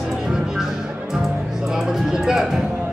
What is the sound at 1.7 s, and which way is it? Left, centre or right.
Music, centre.